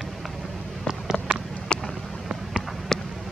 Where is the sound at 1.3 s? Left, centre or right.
Right.